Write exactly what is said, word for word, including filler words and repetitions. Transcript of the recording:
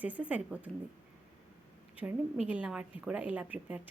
చేస్తే సరిపోతుంది. చూడండి, మిగిలిన వాటిని కూడా ఇలా ప్రిపేర్.